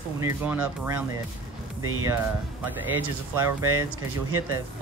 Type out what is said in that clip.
When you're going up around the edges of flower beds, because you'll hit that